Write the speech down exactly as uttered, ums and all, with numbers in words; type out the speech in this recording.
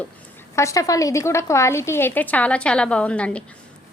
First of all ఇది కూడా quality అయితే చాలా చాలా బాగుందండి.